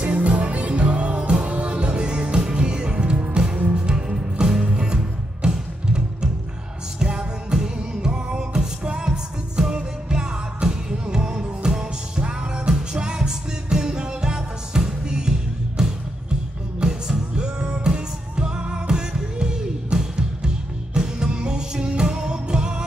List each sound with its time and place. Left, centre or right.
0.0 s music: right